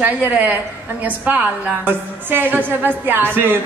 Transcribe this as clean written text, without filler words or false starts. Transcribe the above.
Scegliere la mia spalla. Seguo Sebastiano. Sì.